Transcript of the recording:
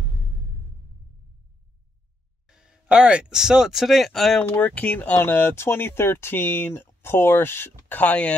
Alright, so today I am working on a 2013 Porsche Cayenne.